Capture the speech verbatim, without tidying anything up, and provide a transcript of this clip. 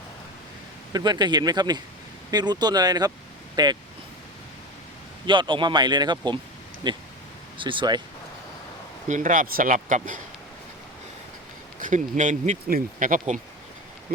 เพื่อนๆก็เห็นไหมครับนี่ ไม่รู้ต้นอะไรนะครับ แตก ยอดออกมาใหม่เลยนะครับ ผมนี่ สวยๆ พื้นราบสลับกับ ขึ้นเนินนิดหนึ่งนะครับผม